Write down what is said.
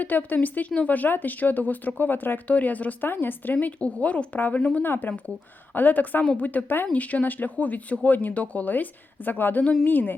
Оптимістично вважати, що довгострокова траєкторія зростання стримить угору в правильному напрямку, але так само будьте певні, що на шляху від сьогодні до колись закладено міни.